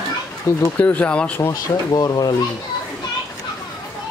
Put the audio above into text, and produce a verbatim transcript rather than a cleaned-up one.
কিন্তু দুঃখের বিষয়, আমার সমস্যা গোবর ভরা লিগি।